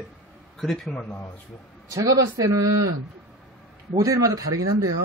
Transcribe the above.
그래픽만 나와가지고. 제가 봤을 때는 모델마다 다르긴 한데요.